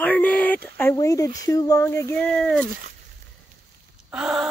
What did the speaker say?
Darn it! I waited too long again. Oh.